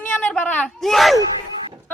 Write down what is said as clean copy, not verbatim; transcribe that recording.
ইউনিয়নের ভাড়া।